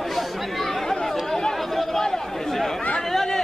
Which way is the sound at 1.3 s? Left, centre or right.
Centre.